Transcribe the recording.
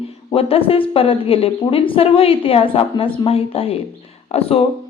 व तसेच परत गेले. पुढील सर्व इतिहास आपणास माहीत आहेत. असो.